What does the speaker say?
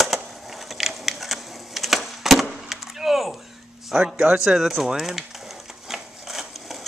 Oh! I'd say that's a land.